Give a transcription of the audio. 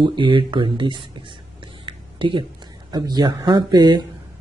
826, ठीक है। अब यहाँ पे।